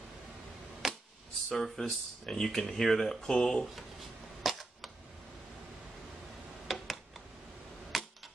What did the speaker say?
Surface, and you can hear that pull.